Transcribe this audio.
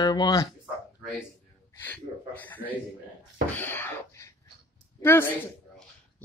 One. You're fucking crazy, dude. You are fucking crazy, man. No, I don't. You're crazy, bro.